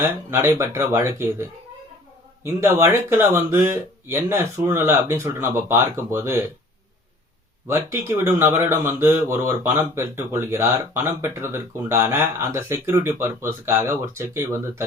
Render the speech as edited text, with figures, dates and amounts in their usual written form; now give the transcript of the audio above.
நடைபெற்ற வழக்கு இது. இந்த வழக்கில் வந்து என்ன சூழ்நிலை அப்படின்னு சொல்லிட்டு நம்ம பார்க்கும்போது, வட்டிக்கு விடும் நபரிடம் வந்து ஒருவர் பணம் பெற்றுக்கொள்கிறார். பணம் பெற்றதற்கு உண்டான அந்த செக்யூரிட்டி பர்பஸுக்காக ஒரு செக்கை வந்து.